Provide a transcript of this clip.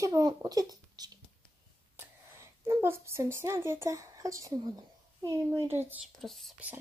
Dzisiaj byłam u dietetyczki. No bo zapisałem się na dietę, choć jestem chudny. I moi rodzice się po prostu zapisali.